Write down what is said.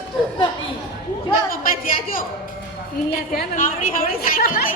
જો પપ્પા જ્યાં જો. આવડી આવડી સાયકલ.